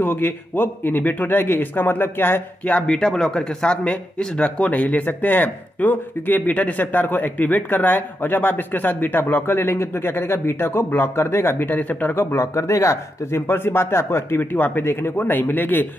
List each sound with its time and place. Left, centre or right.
0.0 s a man's voice: left
2.9 s speech: centre; by 12.2 s left
12.2 s a man's voice: left
12.5 s speech: left
13.5 s a man's voice: left
14.5 s a man's voice: left